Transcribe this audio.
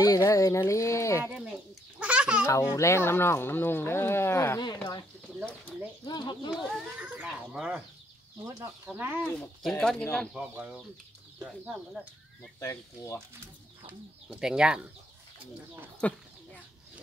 เด้อเอ้ยนาลี มาได้ไหม เขาแรงน้ำน่องน้ำนุ่งเด้อ กินโลกินเละ มา เข้ามา กินก่อนกินก่อน พร้อมกัน กินพร้อมกันเลย หมดแตงกลัว มันแต่งย่าน